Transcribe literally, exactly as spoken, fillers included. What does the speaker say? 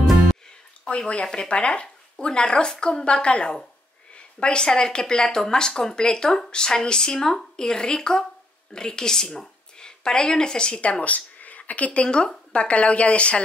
Hoy voy a preparar un arroz con bacalao. Vais a ver qué plato más completo, sanísimo y rico, riquísimo. Para ello necesitamos, aquí tengo bacalao ya desalado.